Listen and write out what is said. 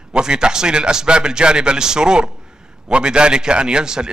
وفي تحصيل الأسباب الجالبة للسرور، وبذلك أن ينسى.